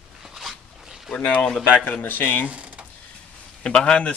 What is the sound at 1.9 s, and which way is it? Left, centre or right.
Speech, left.